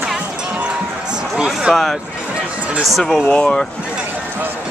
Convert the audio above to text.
Who fought in the Civil War.